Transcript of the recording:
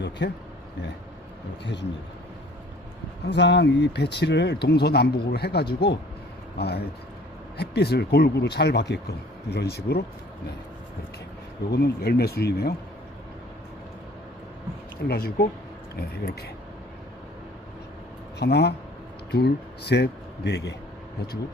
이렇게, 예, 이렇게 해줍니다. 항상 이 배치를 동서남북으로 해가지고 햇빛을 골고루 잘 받게끔 이런 식으로, 네, 이렇게. 요거는 열매순이네요. 잘라주고, 예, 이렇게 하나, 둘, 셋, 네 개 해가지고.